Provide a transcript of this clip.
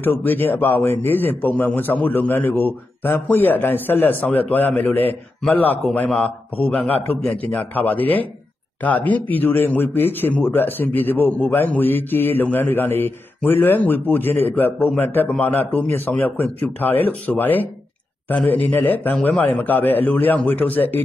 ထုတ်ပေးခြင်းအပါအဝင် နေ့စဉ်ပုံမှန်ဝန်ဆောင်မှုလုပ်ငန်းတွေကို ဘဏ်ဖွင့်ရက်အတိုင်း ဆက်လက်ဆောင်ရွက်သွားရမယ်လို့လည်း မတ်လကုန်ပိုင်းမှာ ဗဟိုဘဏ်က ထုတ်ပြန်ကြေညာထားပါသေးတယ်။ ဒါအပြင် ပြည်သူတွေငွေပေးချေမှုအတွက် အဆင်ပြေစေဖို့ မိုဘိုင်းငွေရေးကြေးရေးလုပ်ငန်းတွေကနေ ငွေလွှဲငွေပို့ခြင်းတွေအတွက် ပုံမှန်ထက်ပမာဏတိုးမြင့်ဆောင်ရွက်ခွင့်ပြုထားတယ်လို့ဆိုပါတယ်။ ဘဏ်တွေအနေနဲ့လည်း ဘဏ်ခွဲမှာတင်မကဘဲ အလိုလျောက်ငွေထုတ်စက်